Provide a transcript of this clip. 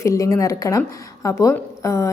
Filling നിറക്കണം. അപ്പോൾ.